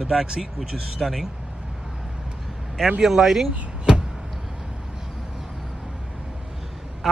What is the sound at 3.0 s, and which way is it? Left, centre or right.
Speech, centre.